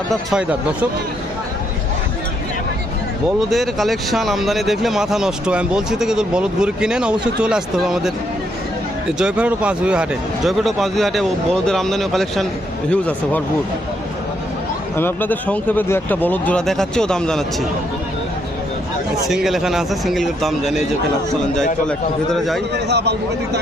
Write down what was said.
দাঁত, 6 দাঁত। দর্শক, বলদের কালেকশান আমদানি দেখলে মাথা নষ্ট। আমি বলছি তো কিন্তু বলদ গরু কিনেন অবশ্যই চলে আসতে হবে আমাদের জয়পুরহাট ও পাঁচবিবি হাটে। জয়পুরহাট ও পাঁচবিবি হাটে বলদের আমদানি ও কালেকশান হিউজ আছে, ভরপুর। আমি আপনাদের সংক্ষেপে দু একটা বলদ জোড়া দেখাচ্ছি ও দাম জানাচ্ছি। সিঙ্গেল এখানে আছে, সিঙ্গেলের দাম জানি। এই যেখানে চলেন যাই, চল একটু ভিতরে যাই।